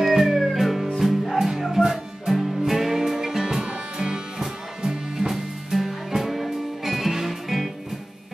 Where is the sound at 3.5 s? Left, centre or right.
Right; by 7.6 s centre.